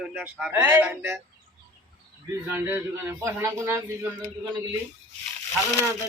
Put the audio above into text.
সার কিনে লাইন। বীজ ভান্ডারের দোকানে পয়সা না কোনো, বীজ ভান্ডারের দোকানে গেলি খালো না।